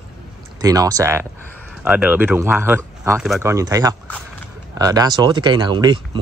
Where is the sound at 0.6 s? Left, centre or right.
Centre.